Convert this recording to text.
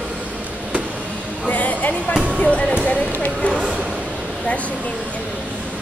Did anybody feel energetic right now? That shit gave me energy.